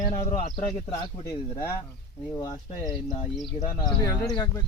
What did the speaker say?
ಏನಾದ್ರು ಹತ್ರ ಗಿತ್ರ ಹಾಕ್ಬಿಟ್ಟಿದ್ರೆ ನೀವು ಅಷ್ಟೇ. ಇನ್ನ ಈ ಗಿಡನ ಎರಡೆರಡಿಗೆ ಹಾಕ್ಬೇಕು.